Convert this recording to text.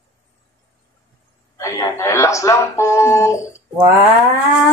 Ayan, relax lang po. Wow!